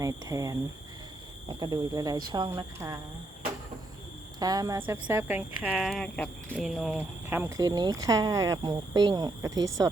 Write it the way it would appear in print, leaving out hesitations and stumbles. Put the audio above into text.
แทน แล้วก็ดูอีกหลายๆช่องนะคะ ค่ะมาแซ่บๆกันค่ะกับเมนูค่ำคืนนี้ค่ะกับหมูปิ้งกะทิสด